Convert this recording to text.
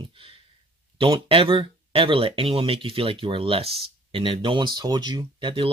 Don't ever, ever let anyone make you feel like you are less. And if no one's told you that they